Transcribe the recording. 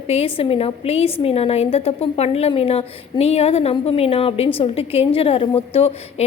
பேசு மீனா, ப்ளீஸ் மீனா, நான் எந்த தப்பும் பண்ணல மீனா, நீயாவது நம்பு மீனா அப்படின்னு சொல்லிட்டு கெஞ்சுறாரு முத்து.